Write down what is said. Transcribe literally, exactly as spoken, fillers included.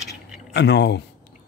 And now.